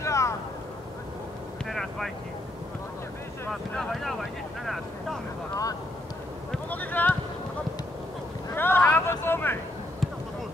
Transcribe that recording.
Teraz bajki. Dawaj, dawaj, nie, teraz. Brawo, Tomek!